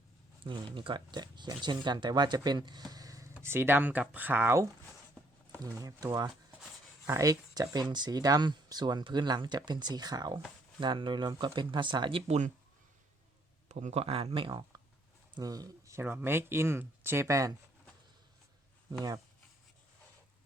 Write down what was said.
นี่ก็จะเขียนเช่นกัน แต่ว่าจะเป็น สีดำกับขาว นี่ตัว RX จะเป็นสีดำส่วนพื้นหลังจะเป็นสีขาว ด้านโดยรวมก็เป็นภาษาญี่ปุ่น ผมก็อ่านไม่ออก นี่เขียนว่า Make in Japan เนี่ยครับ